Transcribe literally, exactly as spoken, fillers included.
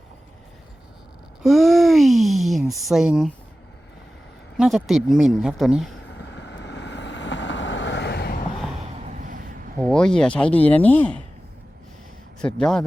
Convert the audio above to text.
เฮ้ยอย่างเซ็ง น่าจะติดหมิ่นครับตัวนี้ โหเหยื่อใช้ดีนะเนี่ย สุดยอด